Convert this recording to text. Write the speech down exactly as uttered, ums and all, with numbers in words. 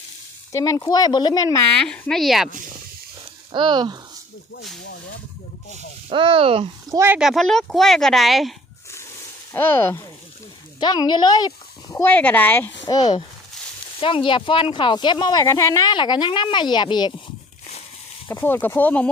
จะแม่นคุ้ยบนหรือแม่นหมามาเหยียบ เออ เออคุ้ยกับพะเลือกคุ้ยก็ได้ เออ จ้องอยู่เลยคุ้ยก็ได้ เออ จ้องเหยียบฟอนเขาเก็บมาไว้กันแท่น้าแล้วก็ยังนำมาเหยียบอีก กระโพดกระโพดมะ